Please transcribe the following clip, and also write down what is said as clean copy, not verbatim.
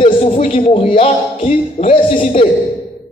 Soufri, ki mouri a, ki resisite.